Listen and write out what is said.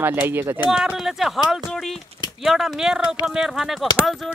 ल्याइएको थियो। उहाँहरूले चाहिँ हल जोडी, एउटा मेयर र उपमेयर भनेको हल जोडी।